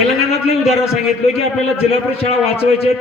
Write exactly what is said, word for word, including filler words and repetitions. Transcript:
तेलंगणातले उदाहरण सांगितलं की आपल्याला जिल्हा परिषद शाळा वाचवायची.